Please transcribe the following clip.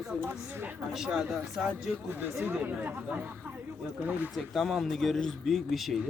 Aşağıda sadece kubbesi görünüyor buradan. Yakına gitsek tamamını görürüz, büyük bir şeydir.